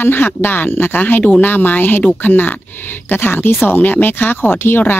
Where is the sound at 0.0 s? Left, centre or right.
Left.